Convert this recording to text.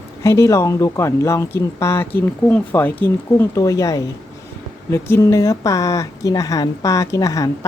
ให้ได้ลองดูก่อนลองกินปลากินกุ้งฝอยกินกุ้งตัวใหญ่ หรือกินเนื้อปลากินอาหารปลากินอาหาร